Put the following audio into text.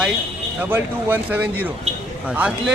522170। আসলে।